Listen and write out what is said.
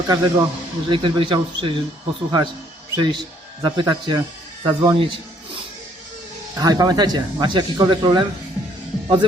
Każdego, jeżeli ktoś będzie chciał przyjść, posłuchać, przyjść, zapytać się, zadzwonić. Aha, i pamiętajcie, macie jakikolwiek problem,